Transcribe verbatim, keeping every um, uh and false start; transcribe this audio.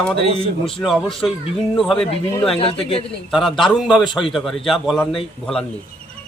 আমাদের এই মুসলিম অবশ্যই বিভিন্নভাবে বিভিন্ন অ্যাঙ্গেল থেকে তারা দারুণভাবে সহায়তা করে, যা বলার নেই বলার নেই।